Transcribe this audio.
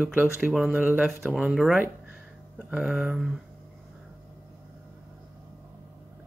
Look closely, one on the left and one on the right.